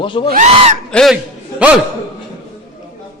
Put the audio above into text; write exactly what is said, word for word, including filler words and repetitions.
বসো বসো। এই ওই।